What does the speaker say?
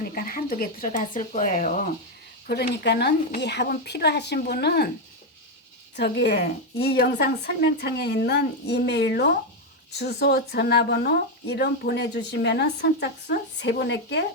그러니까 한두 개 들어갔을 거예요. 그러니까는 이 화분 필요하신 분은 저기 이 영상 설명창에 있는 이메일로 주소, 전화번호, 이름 보내주시면은 선착순 세 분에게.